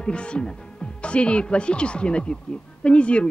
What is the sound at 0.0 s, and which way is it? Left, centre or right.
Speech, left.